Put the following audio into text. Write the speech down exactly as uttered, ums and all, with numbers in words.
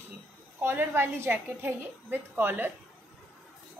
Collar वाली jacket है ये, विथ कॉलर।